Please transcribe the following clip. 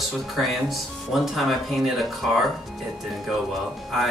With crayons. One time I painted a car. It didn't go well. I